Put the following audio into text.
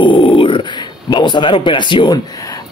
Vamos a dar operación.